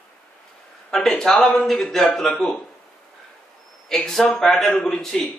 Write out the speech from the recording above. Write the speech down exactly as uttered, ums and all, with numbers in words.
అంటే చాలామంది విద్యార్థులకు ఎగ్జామ్ ప్యాటర్న్ గురించి.